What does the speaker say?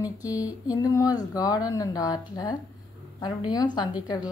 இன்னைக்கு இந்துமாஸ் garden and ஆர்ட்டில் மறுபடியும் சந்திக்கிறதுல.